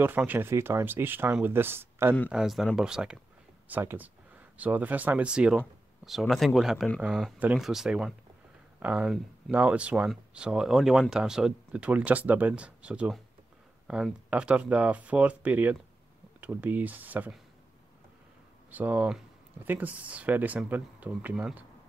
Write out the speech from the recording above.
Function three times, each time with this n as the number of cycles. So the first time it's 0, so nothing will happen, the length will stay 1. And now it's 1, so only one time, so it will just double, so 2. And after the fourth period, it will be 7. So I think it's fairly simple to implement.